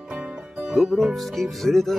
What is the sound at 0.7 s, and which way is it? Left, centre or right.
Music, centre.